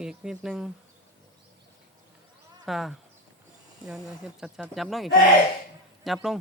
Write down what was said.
อีกนิดนึง ค่ะ เดี๋ยวเฮ็ดชัดๆ ยับลงอีกนิดนึง ยับลง